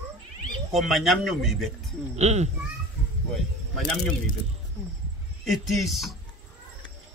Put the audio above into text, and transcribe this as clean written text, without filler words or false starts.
Ko manyumnyum ibet. Woi, manyumnyum ibet. It is.